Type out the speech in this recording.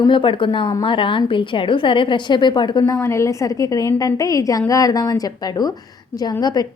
రూమ్లో పడుకుందామమ్మా రా అని పిలిచాడు. సరే ఫ్రెష్ అయిపోయి పడుకుందాం అని వెళ్ళేసరికి ఇక్కడ ఏంటంటే ఈ జంగా ఆడదామని చెప్పాడు. జంగా.